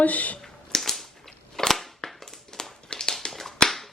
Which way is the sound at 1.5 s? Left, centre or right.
Centre.